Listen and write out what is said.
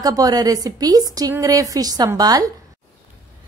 பார்க்க போகிற recipe stingray fish Sambhal.